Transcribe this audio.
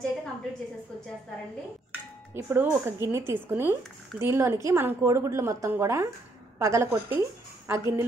అయితే కంప్లీట్ చేసేసుకొచ్చేస్తారండి. ఇప్పుడు ఒక గిన్నె తీసుకుని దీనిలోనికి మనం కోడిగుడ్లు మొత్తం కూడా పగలకొట్టి ఆ గిన్నె.